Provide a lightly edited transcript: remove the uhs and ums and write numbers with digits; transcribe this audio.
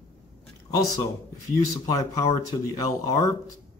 Also, if you supply power to the LR